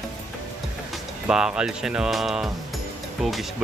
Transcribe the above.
Bakal siya na hugis.